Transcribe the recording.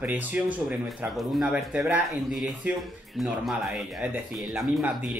Presión sobre nuestra columna vertebral en dirección normal a ella, es decir, en la misma dirección.